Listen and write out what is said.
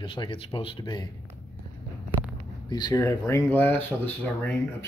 Just like it's supposed to be. These here have rain glass, so this is our rain.